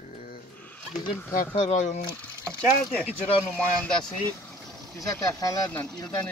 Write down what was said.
Bizim Tərtər rayonunun icra nümayəndəsi bizə dəfələrlə ildən